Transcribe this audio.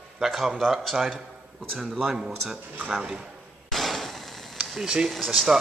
That carbon dioxide will turn the lime water cloudy. So you see, as I start